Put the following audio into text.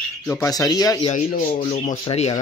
Lo pasaría y ahí lo mostraría.